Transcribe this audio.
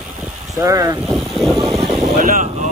Sir. Wala.